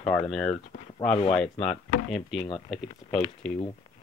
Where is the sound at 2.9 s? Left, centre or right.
Left.